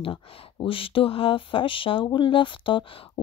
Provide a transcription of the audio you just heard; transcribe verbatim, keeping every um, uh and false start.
وجدوها في عشاء ولا فطور.